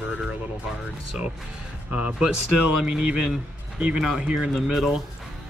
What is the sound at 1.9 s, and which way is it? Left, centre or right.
Speech, centre.